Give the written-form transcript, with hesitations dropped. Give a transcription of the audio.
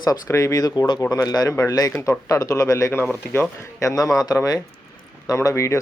Subscribe ചെയ്ത് കൂടെ കൂടണം എല്ലാവരും. ബെല്ലൈക്കൺ, തൊട്ടടുത്തുള്ള ബെല്ലൈക്കൺ അമർത്തിക്കോ, എന്നാൽ മാത്രമേ നമ്മുടെ വീഡിയോസ്.